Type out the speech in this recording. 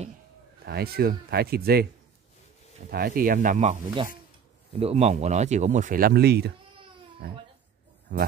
Thái xương, thái thịt dê. Thái thì em làm mỏng đúng rồi. Độ mỏng của nó chỉ có 1,5 ly thôi. Đấy. Và.